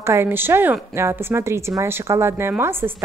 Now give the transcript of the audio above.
Пока я мешаю, посмотрите, моя шоколадная масса